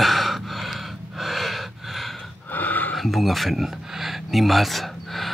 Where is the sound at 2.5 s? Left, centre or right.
Left.